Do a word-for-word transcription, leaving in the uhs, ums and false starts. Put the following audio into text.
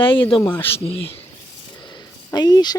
Її домашньої. А її ще.